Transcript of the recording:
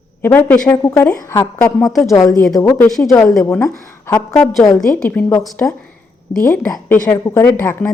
এবার প্রেশার কুকারে half cup মতো জল দিয়ে দেবো, বেশি জল দেবো না। হাফ কাপ জল দিয়ে টিফিন বক্সটা দিয়ে প্রেশার কুকারের ঢাকনা।